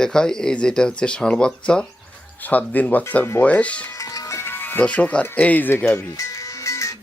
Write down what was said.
দেখাই, এই যেটা হচ্ছে ষাঁড় বাচ্চা, 7 দিন বাচ্চার বয়স দর্শক। আর এই যে গাভী।